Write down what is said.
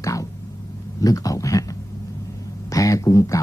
เก่า นึกออกไหมฮะ แพกรุงเก่า